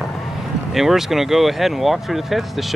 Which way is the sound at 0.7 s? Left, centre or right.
Centre.